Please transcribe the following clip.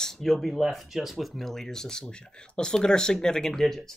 You'll be left just with milliliters of solution. Let's look at our significant digits.